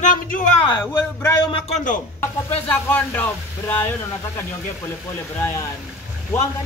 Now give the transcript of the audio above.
Namjua wewe Brayo Makondom. Kopesa condom. Brian, nataka niongee polepole Brian. Uangalie.